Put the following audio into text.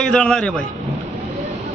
जान रहे भाई?